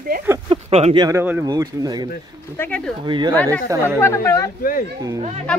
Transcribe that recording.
Front camera কৰিলে ময়ো উঠিম নাই কিন্তু। তাকেতো। ভিডিঅ'ত আহিব ইচ্ছা নাযায়। Number one.